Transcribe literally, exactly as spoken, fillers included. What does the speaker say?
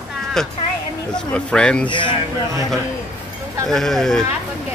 ใช่อันนี้ It's my friends. Hey.